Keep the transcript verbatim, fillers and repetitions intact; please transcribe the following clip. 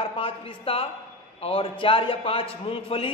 पाँच पिस्ता और चार या पाँच मूंगफली।